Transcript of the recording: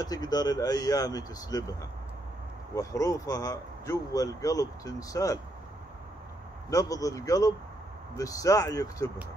تقدر الأيام تسلبها، وحروفها جوا القلب تنسال، نبض القلب بالساع يكتبها.